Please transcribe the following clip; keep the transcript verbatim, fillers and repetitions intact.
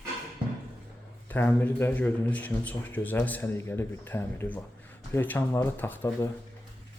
Təmiri də gördüyünüz kimi çox gözəl, səliqəli bir təmiri var. Pilləkənləri taxtadır.